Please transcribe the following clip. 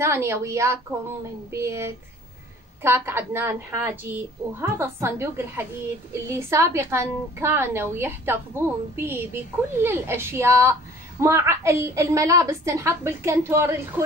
ثانية وياكم من بيت كاك عدنان حاجي، وهذا الصندوق الحديد اللي سابقا كانوا يحتفظون به بكل الأشياء، مع الملابس تنحط بالكنتور الكل.